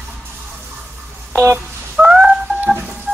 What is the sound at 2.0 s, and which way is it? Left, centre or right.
Telephone dialing, centre.